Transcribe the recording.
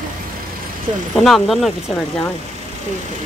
चलो। तो ना हम दोनों पीछे बैठ जाएं। ठीक है।